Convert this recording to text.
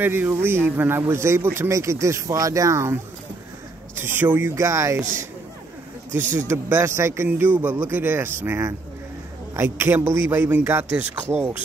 Ready to leave, and I was able to make it this far down to show you guys. This is the best I can do, but look at this, man. I can't believe I even got this close.